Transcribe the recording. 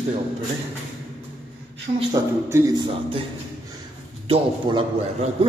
Queste opere sono state utilizzate dopo la guerra. Alcune.